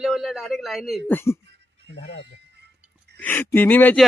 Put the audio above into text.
Direct लाईनीत. तिन्ही match.